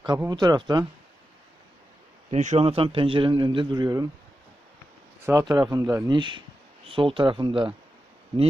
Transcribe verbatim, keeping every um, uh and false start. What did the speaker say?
Kapı bu tarafta. Ben şu anda tam pencerenin önünde duruyorum. Sağ tarafında niş, sol tarafında niş.